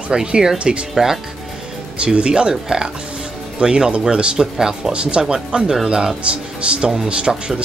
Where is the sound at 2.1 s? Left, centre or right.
Right.